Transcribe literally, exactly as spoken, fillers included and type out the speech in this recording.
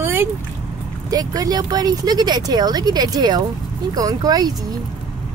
That good little buddy. Look at that tail. Look at that tail. He's going crazy.